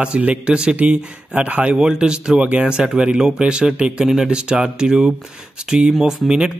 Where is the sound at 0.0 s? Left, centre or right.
Right.